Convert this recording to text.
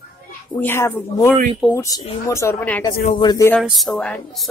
We have more reports, रुमर्सहरू पनि आएका छन् over there. So and.